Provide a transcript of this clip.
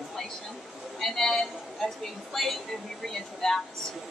Inflation. And then as we inflate, then we re-enter the atmosphere.